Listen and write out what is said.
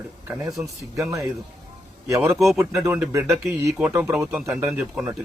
కనీసం సిగ్గన్నా ఐదు. ఎవరికో పుట్టినటువంటి బిడ్డకి ఈ కూటమి ప్రభుత్వం తండ్రి అని చెప్పుకున్నట్టు.